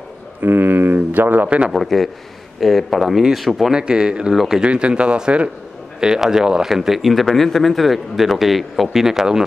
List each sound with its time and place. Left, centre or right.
0.4 s a sound: right
1.7 s a man's voice: centre
3.7 s a man's voice: centre